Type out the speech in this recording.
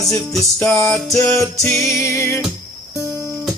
If they start to tear.